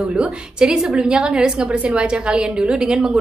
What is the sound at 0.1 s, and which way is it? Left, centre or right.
A woman's voice, centre.